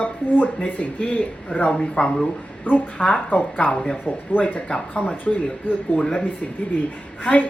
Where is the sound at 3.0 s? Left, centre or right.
Left.